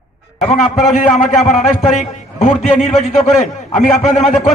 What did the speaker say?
এবং আপনারা যদি আমাকে আবার 28 তারিখ ভোট দিয়ে নির্বাচিত করেন, আমি আপনাদের মাঝে।